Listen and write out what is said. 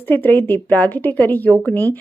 ઉપસ્થિત રહી દીપ પ્રાગટ્ય કરી યોગની.